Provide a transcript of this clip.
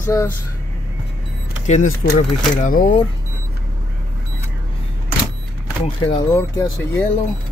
Tienes tu refrigerador, congelador que hace hielo.